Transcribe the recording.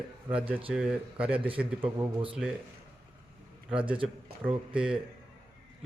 राज्याचे कार्याध्यक्ष दीपक भाऊ भोसले, राज्याचे प्रवक्ते.